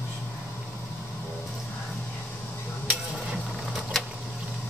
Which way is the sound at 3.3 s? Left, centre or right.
Centre.